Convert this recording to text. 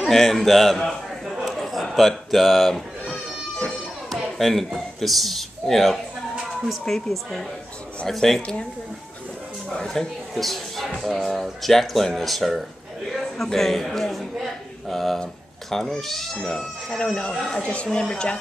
And and this, you know. Whose baby is that? I think this Jacqueline is her name. Yeah. Connors? No. I don't know. I just remember Jacqueline.